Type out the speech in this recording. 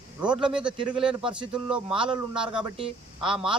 రోడ్ల మీద తిరగలేని పరిస్థితుల్లో మాలలు ఉన్నారు కాబట్టి ఆ మాల.